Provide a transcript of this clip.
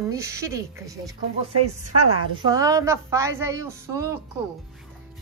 Mexerica, gente, como vocês falaram. Joana, faz aí o suco.